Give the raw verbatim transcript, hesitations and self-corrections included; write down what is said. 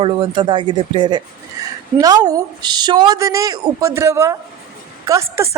ಕೊಳ್ಳುವಂಥದ್ದಾಗಿದೆ ಪ್ರಿಯರೇ. ನಾವು ಶೋಧನೆ, ಉಪದ್ರವ, ಕಷ್ಟ.